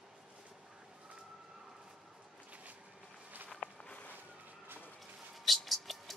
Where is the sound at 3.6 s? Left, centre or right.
Left.